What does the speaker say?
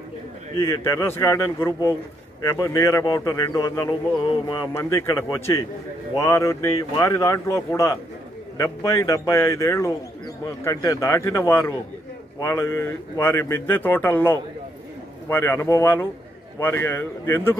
ఈ terrace garden group near about 200 మంది ఇక్కడికి వచ్చి వారి దాంట్లో కూడా 70-75 ఏళ్ళు కంటే దాటిన వారు వారి మిద్దె తోటల్లో వారి అనుభవాలు, వారి ఎందుకు.